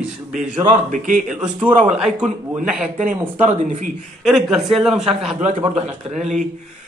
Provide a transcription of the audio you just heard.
بجيرارد بيكيه الأسطورة وال icon، والناحية الثانية مفترض ان في ايريك جارسيا اللي أنا مش عارف لحد دلوقتي برضو إحنا اشتريناه ليه.